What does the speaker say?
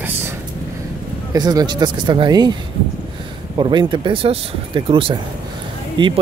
Esas lanchitas que están ahí, por 20 pesos te cruzan. Y